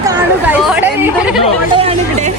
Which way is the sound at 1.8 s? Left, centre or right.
Centre.